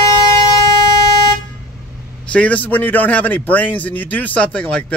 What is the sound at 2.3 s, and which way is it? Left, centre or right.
A man's voice, centre.